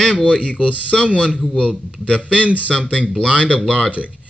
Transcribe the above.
Fanboy equals someone who will defend something blind of logic.